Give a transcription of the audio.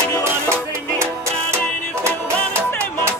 If you wanna save me, darling, if you wanna save my